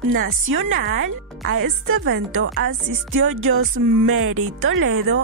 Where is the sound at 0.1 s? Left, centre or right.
Right.